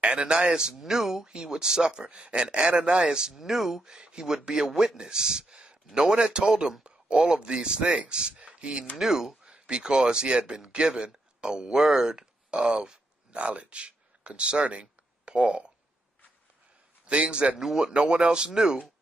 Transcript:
Ananias knew he would suffer, and Ananias knew he would be a witness. No one had told him all of these things. He knew because he had been given a word of knowledge concerning Paul. Things that no one else knew.